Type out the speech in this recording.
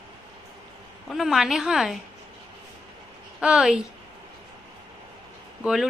কোনো মানে হয়? ওই গোলু।